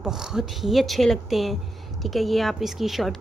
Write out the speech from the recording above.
बहुत ही अच्छे लगते हैं, ठीक है। ये आप इसकी शर्ट।